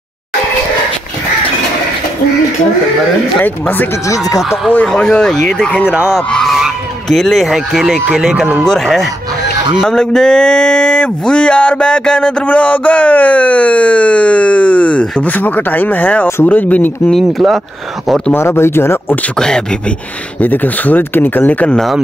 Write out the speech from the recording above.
एक मजे की चीज दिखाता हूँ। ओए होए होए, ये देखें जनाब, केले हैं, केले, केले का लंगर है जी। हम लोग we are back another vlog। सुबह सुबह का टाइम है और सूरज भी नहीं निकला और तुम्हारा भाई जो है ना उठ चुका है अभी भी। ये देखें सूरज के निकलने का नाम।